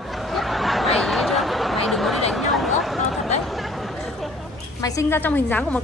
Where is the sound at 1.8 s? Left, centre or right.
Centre.